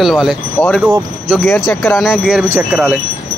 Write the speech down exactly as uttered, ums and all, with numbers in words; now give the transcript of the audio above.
डलवा ले, और वो जो गियर चेक कराना है गियर भी चेक करा ले।